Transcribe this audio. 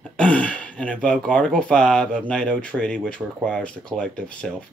And invoke Article 5 of NATO Treaty, which requires the collective self.